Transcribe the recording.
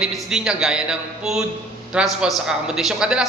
Benefits din niya gaya ng food, transport, saka accommodation. Kadalasan